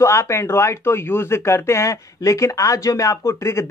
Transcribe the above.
तो आप एंड्रॉयड तो यूज करते हैं, लेकिन आज जो मैं आपको ट्रिक